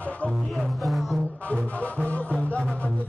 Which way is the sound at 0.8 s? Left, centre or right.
Centre.